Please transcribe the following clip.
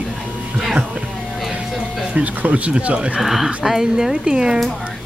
He's closing his eyes. Hello there.